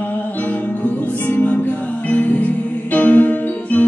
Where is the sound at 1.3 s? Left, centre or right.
Left.